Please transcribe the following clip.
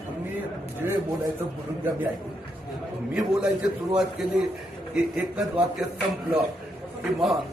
तुम्ही जे बोलायचं बोलून घ्या, मी ऐकून. मी बोलायची सुरुवात केली की एकच वाक्य संपलं की मग.